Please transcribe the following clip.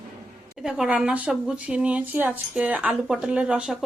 দেখো রান্নার সব গুছিয়ে নিয়েছি। আজকে আলু পটলের রসা।